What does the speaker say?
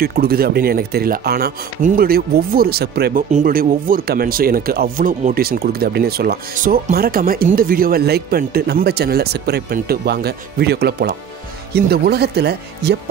கொடுக்குது அப்படின்னு எனக்கு தெரியல. ஆனால் உங்களுடைய ஒவ்வொரு சப்ஸ்கிரைபும் உங்களுடைய ஒவ்வொரு கமெண்ட்ஸும் எனக்கு அவ்வளோ மோட்டிவேஷன் கொடுக்குது அப்படின்னு சொல்லலாம். ஸோ மறக்காமல் இந்த வீடியோவை லைக் பண்ணிட்டு நம்ம சேனலை சப்ஸ்கிரைப் பண்ணிட்டு வாங்க வீடியோக்குள்ளே போகலாம். இந்த உலகத்தில் எப்போ